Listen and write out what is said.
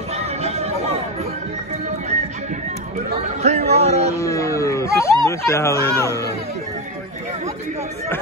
Ooh, she smushed that hoe in.